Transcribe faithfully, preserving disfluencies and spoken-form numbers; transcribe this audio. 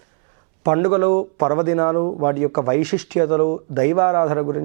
పండుగలు, పర్వదినాలు, వాటి యొక్క వైశిష్ట్యతలు, దైవారాధన గురించి.